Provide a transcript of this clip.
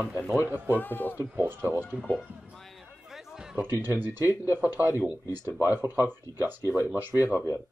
Erneut erfolgreich aus dem Post heraus den Korb. Doch die Intensität in der Verteidigung ließ den Ballvortrag für die Gastgeber immer schwerer werden.